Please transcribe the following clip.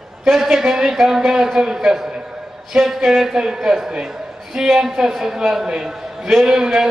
कष्टकरी कामगाराचा विकास नाही, शेतकऱ्याचा विकास नाही, स्त्रियांचा सन्मान नाही, बेरोजगार.